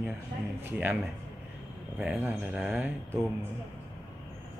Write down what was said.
Khi ăn này vẽ ra là đấy, tôm.